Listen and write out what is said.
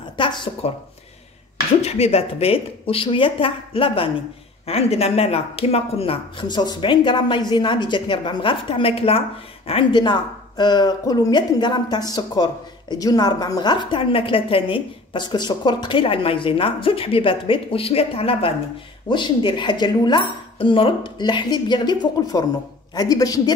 تاع السكر، زوج حبيبات بيض وشوية تاع la vanille. عندنا مالا كيما قلنا 75 غرام مايزينا اللي جاتني 4 مغارف تاع ماكله. عندنا قولوا 100 غرام تاع السكر، جونا 4 مغارف تاع الماكلة تاني parce que السكر ثقيل على المايزينا. زوج حبيبات بيض وشوية تاع la vanille. واش ندير؟ الحاجة الأولى نرد الحليب يغلي فوق الفرنو، هذه باش ندير.